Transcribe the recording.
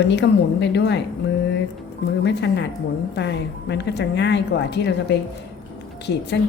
นี้ก็หมุนไปด้วย มือไม่ถนัดหมุนไป มันก็จะง่ายกว่าที่เราจะไป ขีดเส้น